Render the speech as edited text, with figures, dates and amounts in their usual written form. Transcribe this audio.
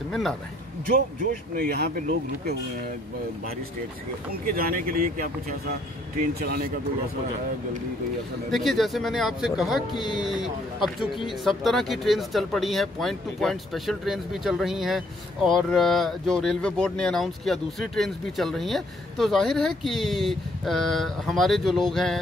में ना रहे। जो यहाँ पे लोग रुके हुए हैं बाहरी स्टेट्स के, उनके जाने के लिए क्या कुछ ऐसा ट्रेन चलाने का कोई ऐसा है, जल्दी कोई ऐसा? देखिए, जैसे मैंने आपसे कहा कि अब चूंकि सब तरह की ट्रेन चल पड़ी हैं, point to point special train भी चल रही हैं और जो रेलवे बोर्ड ने अनाउंस किया दूसरी ट्रेन भी चल रही हैं, तो जाहिर है कि हमारे जो लोग हैं।